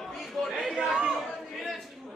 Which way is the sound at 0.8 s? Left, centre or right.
Centre.